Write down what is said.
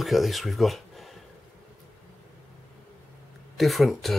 Look at this, we've got different